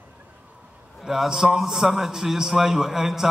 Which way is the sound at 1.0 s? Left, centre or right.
Centre.